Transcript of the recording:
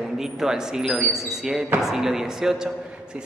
Segundito al siglo XVII y siglo XVIII. ¿Sí?